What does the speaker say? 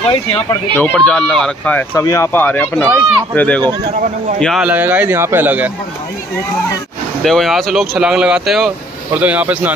ये ऊपर जाल लगा रखा है, सब यहाँ पर आ रहे हैं अपना। ये देखो यहाँ अलग है गाइस, यहाँ पे अलग है। देखो यहाँ से लोग छलांग लगाते हो और तो यहाँ पे स्नान।